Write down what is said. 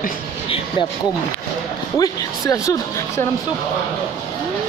แบบกลม อุ้ยเสือสุดเสือน้ำซุป